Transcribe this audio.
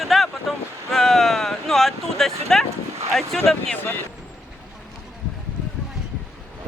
Сюда, потом, ну, оттуда сюда, отсюда в небо.